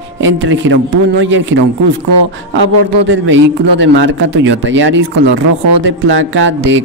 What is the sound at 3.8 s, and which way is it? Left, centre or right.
A man's voice, right.